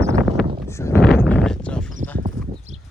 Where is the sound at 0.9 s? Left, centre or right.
Centre.